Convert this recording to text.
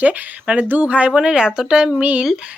মানে দু ভাই বোনের এতটা মিল।